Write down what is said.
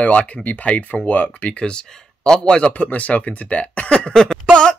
I can be paid from work, because otherwise I put myself into debt. But